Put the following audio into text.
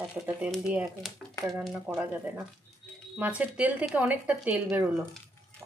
এতটা তেল দিয়ে একটা রান্না করা যাবে না। মাছের তেল থেকে অনেকটা তেল বেরোলো।